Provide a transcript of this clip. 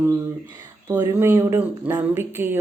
பொறுமையோடும் நம்பிக்கையோடும்.